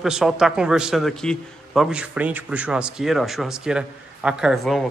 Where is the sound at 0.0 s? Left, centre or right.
Centre.